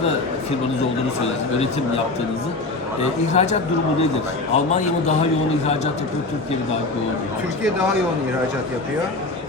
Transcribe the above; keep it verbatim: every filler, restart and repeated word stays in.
Firmanız olduğunu söylediniz, üretim yaptığınızı. E, ihracat durumu nedir? Almanya mı daha yoğun ihracat yapıyor, Türkiye mi daha yoğun ihracat? Türkiye daha yoğun ihracat yapıyor.